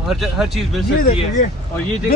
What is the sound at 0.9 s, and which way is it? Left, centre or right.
Speech, left.